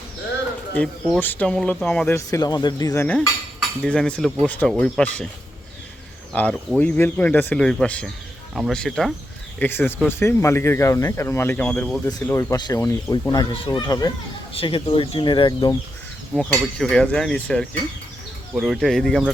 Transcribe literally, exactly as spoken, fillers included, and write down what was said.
এই পোস্টটা মূলত আমাদের ছিল, আমাদের ডিজাইনে ডিজাইনে ছিল পোস্টটা ওই পাশে, আর ওই বেলকনিটা ছিল ওই পাশে। আমরা সেটা এক্সচেঞ্জ করছি মালিকের কারণে, কারণ মালিক আমাদের বলতেছিল ওই পাশে উনি ওই কোনা ঘেঁষে উঠাবে, সেক্ষেত্রে ওই টিনের একদম মুখাপেক্ষি হয়ে যায় নিচে আর কি। পরে ওইটা এদিকে আমরা।